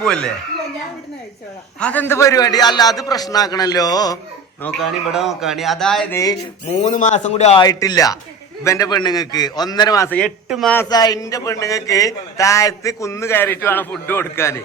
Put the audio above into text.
പോവല്ലേ? അതെന്ത് പരിപാടി? അല്ല, അത് പ്രശ്നമാക്കണല്ലോ. നോക്കാണി, ഇവിടെ നോക്കാണി. അതായത് 3 മാസം കൂടി ആയിട്ടില്ല ഇവന്റെ പെണ്ണുങ്ങൾക്ക്. 1.5 മാസം, 8 മാസം എന്റെ പെണ്ണുങ്ങൾക്ക് താഴത്ത് കുന്ന് കയറിയിട്ട് വേണം ഫുഡ് കൊടുക്കാന്.